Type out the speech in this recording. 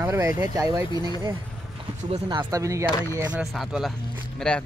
यहाँ पर बैठे हैं चाय वाय पीने के लिए, सुबह से नाश्ता भी नहीं किया था। ये है मेरा साथ वाला, मेरा।